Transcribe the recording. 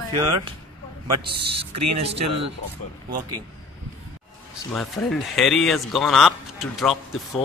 Here, but screen is still working. So my friend Harry has gone up to drop the phone.